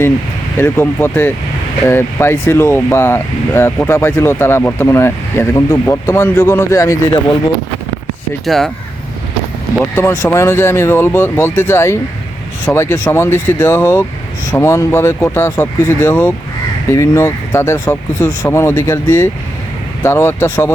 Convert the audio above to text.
এরকম পথে পাইছিল বা কোটা পাইছিল, তারা বর্তমানে আছে। কিন্তু বর্তমান যুগ অনুযায়ী আমি যেটা বলবো, সেটা বর্তমান সময় অনুযায়ী আমি বলতে চাই, সবাইকে সমান দৃষ্টি দেওয়া হোক, সমানভাবে কোটা সব কিছু দেওয়া হোক, বিভিন্ন তাদের সব কিছু সমান অধিকার দিয়ে তারাও একটা সব।